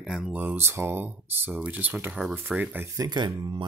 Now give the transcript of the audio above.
And Lowe's haul. So we just went to Harbor Freight. I think I might.